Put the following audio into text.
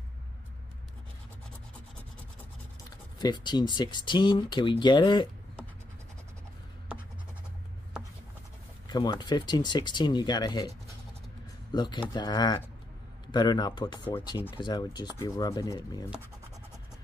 15, 16. Can we get it? Come on, 15, 16, you got to hit. Look at that. Better not put 14 because I would just be rubbing it, man.